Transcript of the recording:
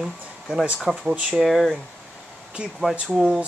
Got a nice comfortable chair and keep my tools.